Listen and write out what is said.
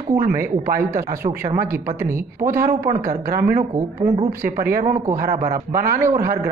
School में उपायुक्त अशोक शर्मा की पत्नी पौधारोपण कर ग्रामीणों को पूर्ण रूप से पर्यावरण को हरा भरा बनाने और हर।